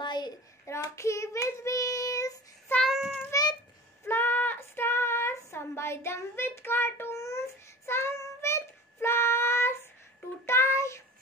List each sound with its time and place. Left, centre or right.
0.0 s hands: left
0.9 s child singing: left
2.8 s child singing: centre
3.3 s a sound: left
4.1 s child singing: left